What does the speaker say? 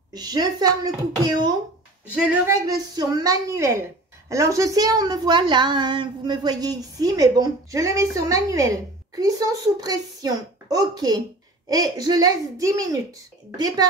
Je ferme le Cookeo. Je le règle sur manuel. Alors, je sais, on me voit là, hein, vous me voyez ici, mais bon, je le mets sur manuel. Cuisson sous pression, ok. Et je laisse 10 minutes. Départ.